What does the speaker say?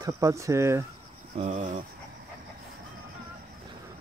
텃밭에.